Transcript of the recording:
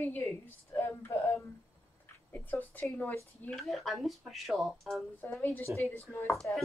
Used, but it's just too noise to use it. I missed my shot. So let me just do this noise test.